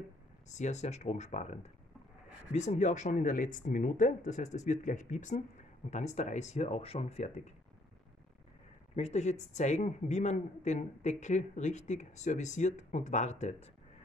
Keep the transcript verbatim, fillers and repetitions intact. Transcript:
Sehr, sehr stromsparend. Wir sind hier auch schon in der letzten Minute, das heißt, es wird gleich piepsen und dann ist der Reis hier auch schon fertig. Ich möchte euch jetzt zeigen, wie man den Deckel richtig serviciert und wartet.